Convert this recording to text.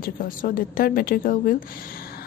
So the third ventricle will